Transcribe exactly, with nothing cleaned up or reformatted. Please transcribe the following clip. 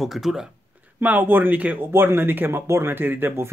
Fokkituɗa ma o ɓornike, o ɓornanike ma ɓornateri debbo.